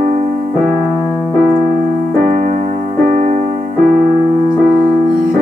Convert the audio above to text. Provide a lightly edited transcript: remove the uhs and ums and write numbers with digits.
(no speech)